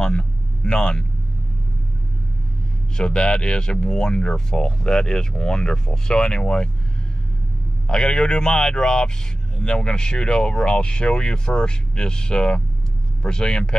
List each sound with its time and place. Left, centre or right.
0.0 s vehicle: left
3.0 s speech: left
7.8 s speech: centre